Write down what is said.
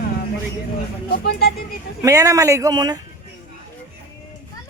Pupunta din dito. Maya na, maligo muna.